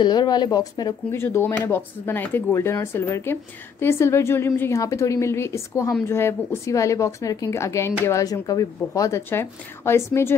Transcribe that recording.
Silver वाले box में रखूंगी, जो दो मैंने बॉक्सेस बनाए थे गोल्डन और सिल्वर के। तो ये सिल्वर ज्वेलरी मुझे यहाँ पे थोड़ी मिल रही है, इसको हम जो है वो उसी वाले बॉक्स में रखेंगे। अगेन ये वाला झुमका भी बहुत अच्छा है और इसमें जो